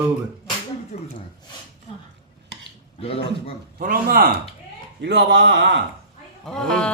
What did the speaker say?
쫄깃쫄깃하네. 내가 잡았지만. 선아 엄마, 일로 와봐.